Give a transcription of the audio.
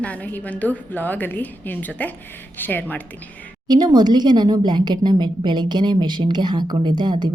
ನಾನು ಈ ಒಂದು ವ್ಲಾಗಲ್ಲಿ ನಿಮ್ಮ ಜೊತೆ ಶೇರ್ ಮಾಡ್ತೀನಿ. ಇನ್ನು ಮೊದಲಿಗೆ ನಾನು ಬ್ಲ್ಯಾಂಕೆಟ್ನ ಬೆಳಗ್ಗೆನೇ ಮೆಷಿನ್ಗೆ ಹಾಕ್ಕೊಂಡಿದ್ದೆ. ಅದು.